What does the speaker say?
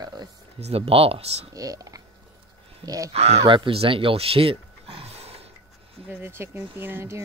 He's the boss. Yeah. Yeah. Represent your shit. Does the chicken feet on do?